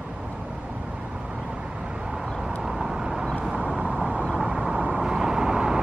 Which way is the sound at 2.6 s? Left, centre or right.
Centre.